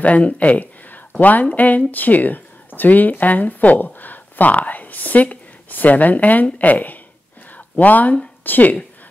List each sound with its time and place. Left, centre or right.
0.0 s speech: left